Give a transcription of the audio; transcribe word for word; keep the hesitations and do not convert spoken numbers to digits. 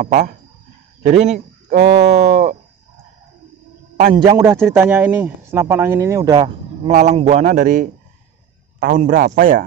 Apa? Jadi ini eh, panjang udah ceritanya ini, senapan angin ini udah melalang buana dari tahun berapa ya?